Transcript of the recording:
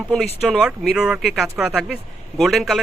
সম্পূর্ণ stone work, mirror ওয়ার্কের কাজ করা থাকবে, গোল্ডেন কালার।